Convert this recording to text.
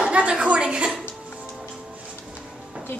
Not the recording.